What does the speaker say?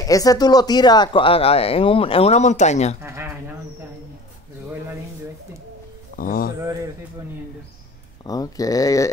Ese tú lo tiras en una montaña. Ajá, en la montaña. Pero huele lindo este. Ah. Los colores lo estoy poniendo. Ok.